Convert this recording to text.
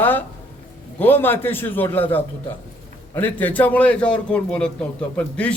गोमातेशी जोडला जात होता आणि त्याच्यामुळे याच्यावर कोण बोलत नव्हतं. पण.